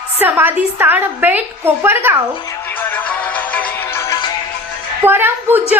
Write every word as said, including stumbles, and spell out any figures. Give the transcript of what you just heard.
समाधीस्थान बेट कोपरगाव. परमपूज्य.